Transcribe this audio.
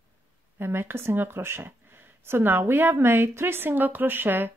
and make a single crochet. So now we have made 3 single crochet.